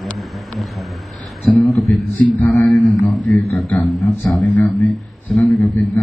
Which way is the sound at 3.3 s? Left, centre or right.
Left.